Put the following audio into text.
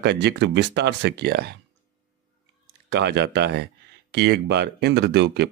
का जिक्र विस्तार से किया है। कहा जाता है कि एक बार इंद्रदेव के